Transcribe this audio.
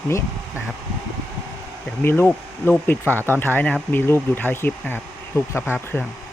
นี้นะครับ เดี๋ยวมีรูปปิดฝาตอนท้ายนะครับ มีรูปอยู่ท้ายคลิปนะครับ รูปสภาพเครื่อง